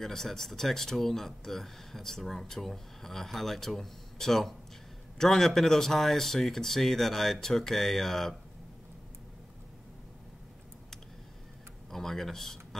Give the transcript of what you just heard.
Goodness, that's the text tool, not the, that's the wrong tool, highlight tool. So drawing up into those highs, so you can see that I took a, oh my goodness.